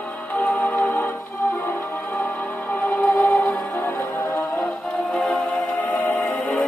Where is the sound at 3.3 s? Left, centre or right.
Left.